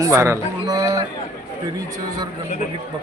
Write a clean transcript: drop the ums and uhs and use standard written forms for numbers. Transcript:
बाहेर आला. संपूर्ण फेरीचं जर.